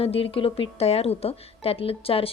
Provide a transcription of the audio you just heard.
1.5 kilo पीठ तयार होतं. त्यातलं 400.